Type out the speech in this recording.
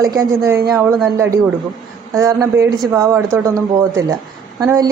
കളിക്കാൻ ചെന്ന് കഴിഞ്ഞാൽ അവൾ നല്ല അടി കൊടുക്കും. അത് കാരണം പേടിച്ച് പാവം അടുത്തോട്ടൊന്നും പോകത്തില്ല. അങ്ങനെ വലിയ.